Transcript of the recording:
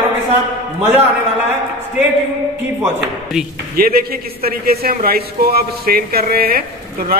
के साथ मजा आने वाला है। Stay tune, keep watching. ये देखिए किस तरीके से हम राइस को अब स्ट्रेन कर रहे हैं। तो।